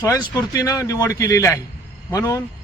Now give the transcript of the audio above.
स्वयंस्फूर्तीनं निवड केलेली आहे. म्हणून.